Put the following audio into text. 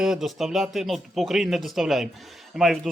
Доставляти. Ну, по Україні не доставляємо. Я маю в виду.